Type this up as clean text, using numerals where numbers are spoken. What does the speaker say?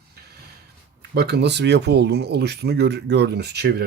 Bakın nasıl bir yapı olduğunu, oluştuğunu gördünüz çevirerek.